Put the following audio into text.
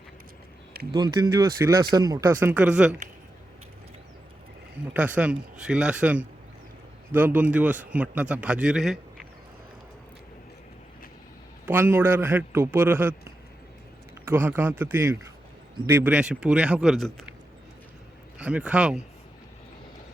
2-3 दिवस शिलासन मोठा सण कर्ज, मोठा सण शिलासन, दर 2 दिवस मटणाचा भाजी रहे, पानमोड्या रहे, टोपं रहत, कहा कहा तर ती डेबऱ्याशी पुऱ्या हो कर्जत आम्ही खाऊ.